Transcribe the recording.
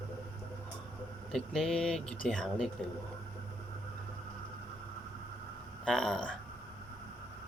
เล็กๆ อยู่ที่หางเลข 1